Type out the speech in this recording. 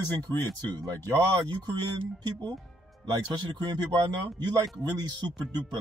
This in Korea too. Like y'all, you Korean people, like especially the Korean people I know, you like really super duper